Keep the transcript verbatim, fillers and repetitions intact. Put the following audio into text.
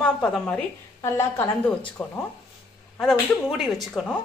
பதம் மாதிரி நல்லா கலந்து வச்சுக்கணும். அதை வந்து மூடி வச்சுக்கணும்.